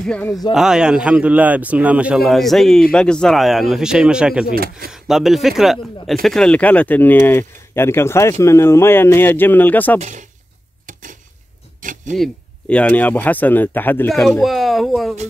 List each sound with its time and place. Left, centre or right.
0.0 s speech: centre
4.6 s speech: right
4.9 s speech: centre
9.9 s speech: right
10.9 s a sound: right
12.2 s speech: centre